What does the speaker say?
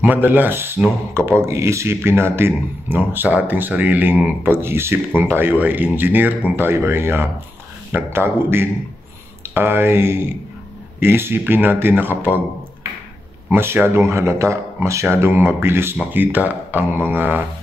Madalas, no, kapag iisipin natin, no, sa ating sariling pag-iisip, kung tayo ay engineer, kung tayo ay nagtago din, ay iisipin natin na kapag masyadong halata, masyadong mabilis makita ang mga